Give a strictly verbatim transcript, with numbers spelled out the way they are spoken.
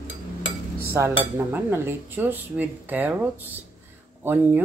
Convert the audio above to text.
Salad naman na lettuce with carrots, onion.